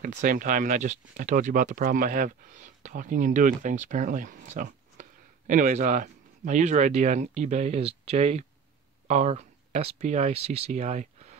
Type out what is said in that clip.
At the same time, and I told you about the problem I have talking and doing things apparently. So anyways, my user ID on eBay is JRSPICCI.